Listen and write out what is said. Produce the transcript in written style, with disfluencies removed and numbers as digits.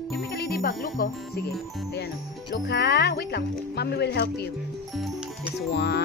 You make a ladybug. Look, oh. Sige. Ayan, oh. Look, ha. Wait lang. Mommy will help you. This one.